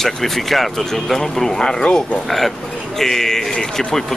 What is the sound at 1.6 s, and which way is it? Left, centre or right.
Speech, centre.